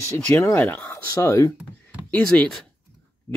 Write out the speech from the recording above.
Generator. So, is it